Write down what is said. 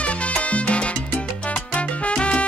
(no speech)